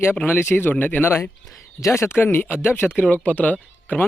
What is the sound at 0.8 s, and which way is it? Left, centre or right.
Speech, left.